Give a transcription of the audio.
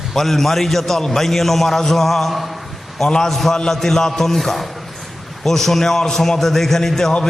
ওয়াল মারিজাতাল বাইয়ানু মারাজুহা ওয়াল আজফাল্লাতি লা তুনকা। পশু নেওয়ার সময়তে দেখে নিতে হবে।